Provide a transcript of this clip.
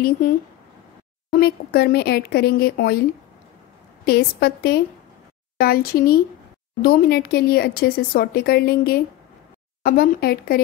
ली हूँ। हम एक कुकर में ऐड करेंगे ऑयल, तेज़ पत्ते, दालचीनी। 2 मिनट के लिए अच्छे से सौटे कर लेंगे। अब हम ऐड करेंगे।